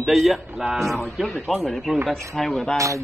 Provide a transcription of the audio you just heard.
Đi á là hồi trước thì có người địa phương người ta theo người ta.